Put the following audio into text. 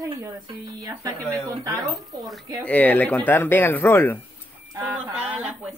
Y yo decía, hasta que me contaron por qué. Le contaron bien el rol. ¿Cómo estaba la cuestión?